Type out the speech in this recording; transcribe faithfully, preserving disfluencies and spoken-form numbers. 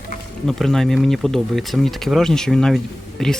Ну, принаймні, мені подобається. Мені таке враження, що він навіть різкий.